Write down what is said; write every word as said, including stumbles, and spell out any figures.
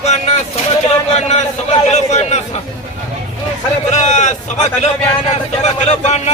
पन्नास, सव्वा किलो पन्नास, सव्वा किलो पन्नास, चला, सव्वा किलो पन्नास, सव्वा किलो पन्नास.